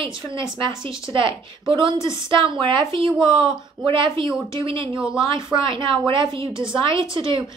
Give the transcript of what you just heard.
From this message today, but understand wherever you are, whatever you're doing in your life right now, whatever you desire to do,